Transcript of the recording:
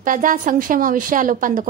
ప్రజా సంక్షేమ విషయాలు పొందుకు.